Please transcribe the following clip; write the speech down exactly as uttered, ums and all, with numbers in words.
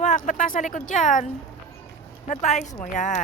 Ba't nasa likod yan? Nagpaayos mo yan.